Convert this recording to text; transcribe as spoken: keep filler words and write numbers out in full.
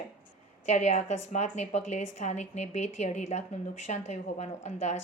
ત્યારે આ અકસ્માતને પગલે સ્થાનિકને બે થી અઢી લાખનું નુકસાન થયું હોવાનો અંદાજ.